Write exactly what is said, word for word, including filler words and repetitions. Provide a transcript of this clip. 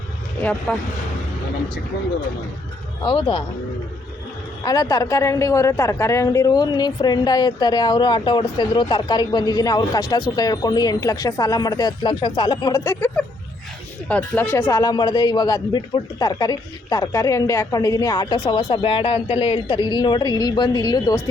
ಯಪ್ಪ. ನಮ್ಮ ಚಿಕ್ಕಮಗಳೂರು ನಾನು. ಹೌದಾ? ಅಲ್ಲ, ತರಕಾರಿ ಅಂಗಡಿಗೆ ಹೋದ್ರೆ ತರಕಾರಿ ಅಂಗಡಿರು ನಿಮ್ಮ ಫ್ರೆಂಡ್ ಆಗಿರ್ತಾರೆ. ಅವರು ಆಟೋ ಓಡಿಸ್ತಾಯಿದ್ರು, ತರಕಾರಿಗೆ ಬಂದಿದ್ದೀನಿ, ಅವ್ರ ಕಷ್ಟ ಸುಖ ಹೇಳ್ಕೊಂಡು ಎಂಟು ಲಕ್ಷ ಸಾಲ ಮಾಡಿದೆ, ಹತ್ತು ಲಕ್ಷ ಸಾಲ ಮಾಡಿದೆ, ಹತ್ತು ಲಕ್ಷ ಸಾಲ ಮಾಡಿದೆ, ಇವಾಗ ಅದು ಬಿಟ್ಬಿಟ್ಟು ತರಕಾರಿ ತರಕಾರಿ ಅಂಗಡಿ ಹಾಕ್ಕೊಂಡಿದ್ದೀನಿ, ಆಟೋ ಸವಾಸ ಬೇಡ ಅಂತೆಲ್ಲ ಹೇಳ್ತಾರೆ. ಇಲ್ಲಿ ನೋಡ್ರಿ, ಇಲ್ಲಿ ಬಂದು ಇಲ್ಲೂ ದೋಸ್ತಿ.